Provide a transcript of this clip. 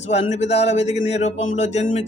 అన్ని విధాల వెదిగి నీ రూపంలో జన్మించి.